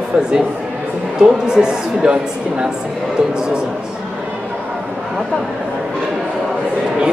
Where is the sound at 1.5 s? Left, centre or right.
Centre.